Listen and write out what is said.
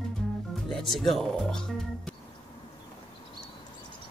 Let's go.